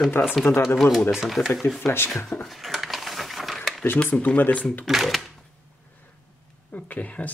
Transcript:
Sunt într-adevăr ude, sunt efectiv fleașcă. Deci nu sunt umede, sunt ude. Ok, hai.